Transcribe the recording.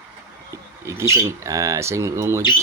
Iki sing ungu iki.